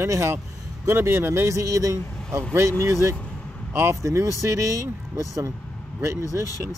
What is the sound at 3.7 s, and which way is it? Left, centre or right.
Speech, right.